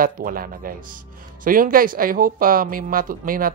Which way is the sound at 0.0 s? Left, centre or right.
Right.